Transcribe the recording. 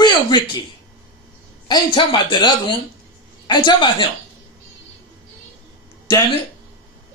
Real Ricky. I ain't talking about that other one. I ain't talking about him. Damn it.